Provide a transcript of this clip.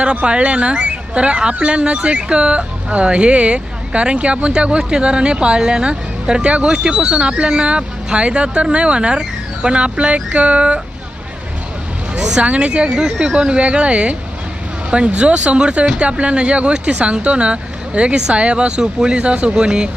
जरा पाळल्या ना तर आपल्यांनाच एक हे आहे, कारण की आपण त्या गोष्टी जरा नाही पाळल्या ना तर त्या गोष्टीपासून आपल्याला फायदा तर नाही होणार, पण आपला एक सांगण्याचा एक दृष्टिकोन वेगळा आहे. पण जो समोरचा व्यक्ती आपल्याला ज्या गोष्टी सांगतो ना, जसे की साहेब असो, पोलीस असो, कोणी.